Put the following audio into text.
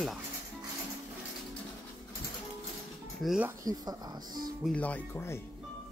Lucky for us, we like grey.